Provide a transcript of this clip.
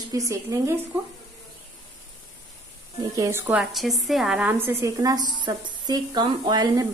Crispy सेक लेंगे इसको। देखिए इसको अच्छे से आराम से सेकना, सबसे कम ऑयल में।